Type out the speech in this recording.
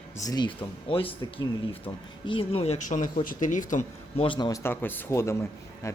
З ліфтом. Ось таким ліфтом. І, ну, якщо не хочете ліфтом, можна ось так ось сходами.